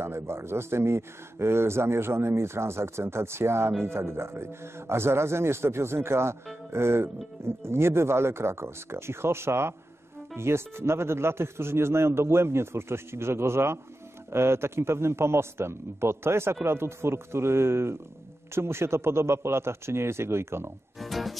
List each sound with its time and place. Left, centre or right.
0.0 s speech: right
21.0 s music: centre